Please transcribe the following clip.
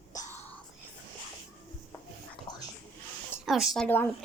Hadi koş. Arkadaşlar devam edelim.